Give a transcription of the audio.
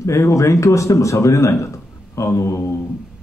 英語勉強しても喋れないんだと。